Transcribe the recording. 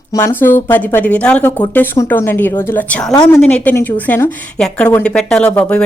మనసు పది పది విధాలుగా కొట్టేసుకుంటుందండి. ఈ రోజుల్లో చాలా మందిని అయితే నేను చూశాను, ఎక్కడ వండి పెట్టాలో బాబోయ్.